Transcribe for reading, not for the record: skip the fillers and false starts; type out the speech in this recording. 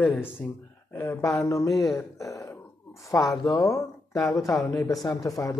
برسیم. برنامه فردا، نقد ترانه به سمت فردا.